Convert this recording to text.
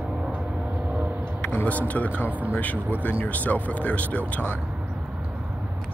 And listen to the confirmations within yourself if there's still time.